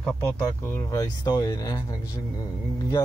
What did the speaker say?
Kapota, kurwa, i stoi, nie? Także gwiazda.